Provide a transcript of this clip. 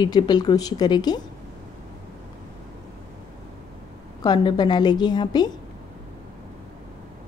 Triple crochet करेंगे, corner बना लेंगे यहाँ पे।